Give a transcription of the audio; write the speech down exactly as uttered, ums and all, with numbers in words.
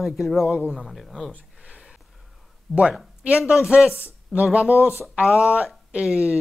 Equilibrado algo de una manera, no lo sé. Bueno, y entonces nos vamos a... Eh,